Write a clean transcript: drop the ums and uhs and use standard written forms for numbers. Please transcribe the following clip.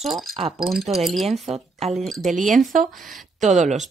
A punto de lienzo todos los